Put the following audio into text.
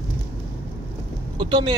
O tome